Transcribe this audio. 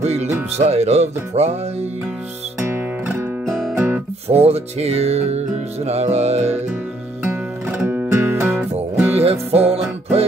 We lose sight of the prize for the tears in our eyes. For we have fallen prey.